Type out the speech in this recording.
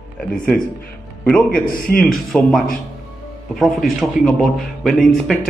And he says, we don't get sealed so much. The Prophet is talking about when the inspector